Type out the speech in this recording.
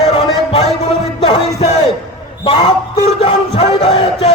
অনেক ভাই গুলিবিদ্ধ হয়েছে, 72 জন শহীদ হয়েছে।